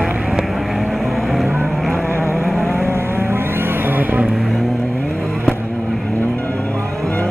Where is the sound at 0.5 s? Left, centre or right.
Centre.